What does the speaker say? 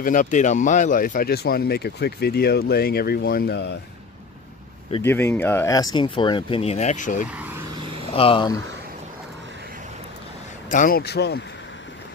An update on my life. I just wanted to make a quick video laying everyone, or giving, asking for an opinion actually. Donald Trump.